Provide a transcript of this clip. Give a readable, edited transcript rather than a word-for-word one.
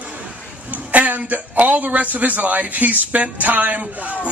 And all the rest of his life, he spent time